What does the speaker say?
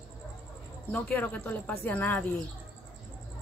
No quiero que esto le pase a nadie.